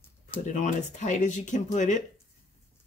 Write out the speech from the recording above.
Put it on as tight as you can put it.